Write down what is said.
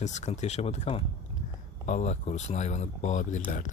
Sıkıntı yaşamadık ama Allah korusun hayvanı boğabilirlerdi.